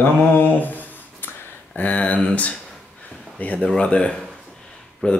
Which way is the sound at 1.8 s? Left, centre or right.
Left.